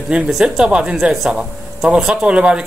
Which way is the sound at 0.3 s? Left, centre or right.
Centre.